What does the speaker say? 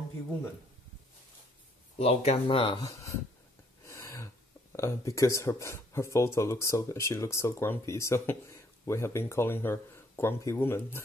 Grumpy woman. Lao Ganma. Because her photo looks so, she looks so grumpy, so we have been calling her Grumpy Woman.